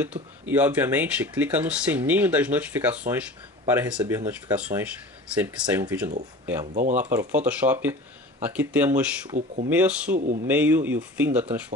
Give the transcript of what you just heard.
E obviamente clica no sininho das notificações para receber notificações sempre que sair um vídeo novo. Vamos lá para o Photoshop. Aqui temos o começo, o meio e o fim da transformação.